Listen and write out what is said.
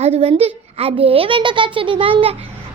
அது வந்து அதே வெண்டைக்காய் செடி தாங்க.